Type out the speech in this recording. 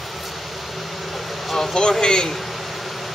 Jorge.